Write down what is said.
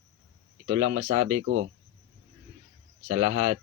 Ito lang masabi ko sa lahat.